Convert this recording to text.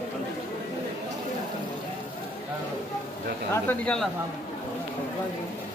हाँ तो निकलना सामने।